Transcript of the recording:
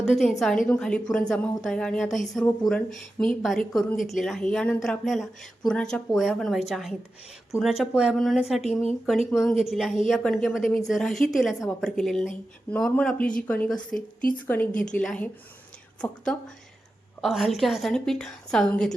पद्धतीने चाळणीतून खाली पुरण जमा होत आहे आणि आता हे सर्व पुरण मी बारीक करून घेतलेलं आहे. यानंतर आपल्याला पुरणाच्या पोळ्या बनवायच्या आहेत. पुरणाच्या पोळ्या बनवण्यासाठी मी कणिक मळून घेतलेली आहे. या कणकेमध्ये मी जराही तेलाचा वापर केलेला नाही. नॉर्मल आपली जी कणिक असते तीच कणिक घेतलेली आहे. फक्त हलक्या हाताने पीठ चाळून घेतलं.